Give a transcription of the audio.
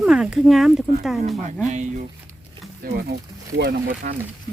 หมากคืองามแต่คุณตานี่ หมากใหญ่อยู่ แต่ว่าเขาคั่วนำบ่ทัน